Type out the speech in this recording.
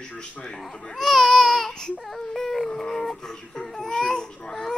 Dangerous thing to make a tax pledge because you couldn't foresee what was going to happen.